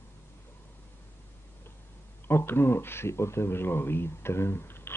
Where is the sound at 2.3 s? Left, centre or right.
Left.